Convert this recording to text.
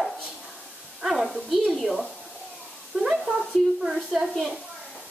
I want to kill you. Can I talk to you for a second?